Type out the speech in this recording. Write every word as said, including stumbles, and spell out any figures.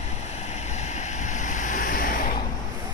(no speech)